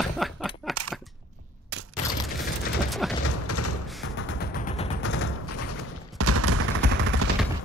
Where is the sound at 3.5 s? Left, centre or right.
Left.